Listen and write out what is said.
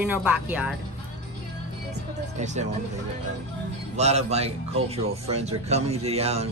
In our backyard. I said one thing. A lot of my cultural friends are coming to the island.